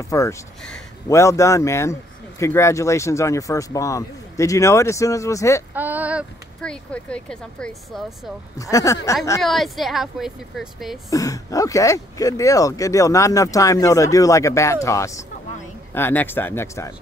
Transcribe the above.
First. Well done, man. Congratulations on your first bomb. Did you know it as soon as it was hit? Pretty quickly, because I'm pretty slow, so I realized it halfway through first base. Okay, good deal, good deal. Not enough time, though, to do like a bat toss. Not lying. Next time, next time.